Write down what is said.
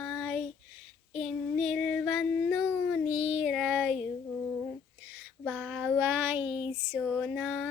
എന്നിൽ വന്നു നിറയൂ. വാവാ ഈശോനാ.